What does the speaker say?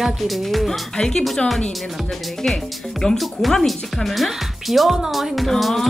이야기를 발기부전이 있는 남자들에게 염소 고환을 이식하면은 비언어 행동.